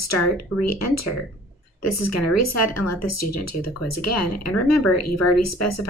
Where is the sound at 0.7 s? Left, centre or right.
Left.